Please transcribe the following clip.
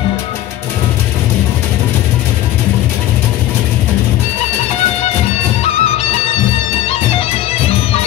(no speech)